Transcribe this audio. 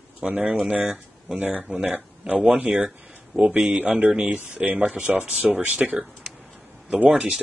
One there, one there, one there, one there. Now one here will be underneath a Microsoft silver sticker, the warranty sticker.